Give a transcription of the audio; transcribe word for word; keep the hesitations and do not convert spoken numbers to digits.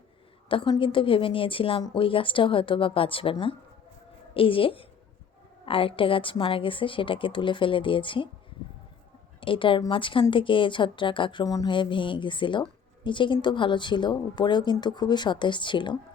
তখন কিন্তু ভেবে নিয়েছিলাম ওই গাছটাও হয়তো বা বাঁচবে না। এই যে আরেকটা গাছ মারা গেছে, সেটাকে তুলে ফেলে দিয়েছি। এটার মাঝখান থেকে ছত্রাক আক্রমণ হয়ে ভেঙে গেছিলো। নিচে কিন্তু ভালো ছিল, উপরেও কিন্তু খুবই সতেজ ছিল।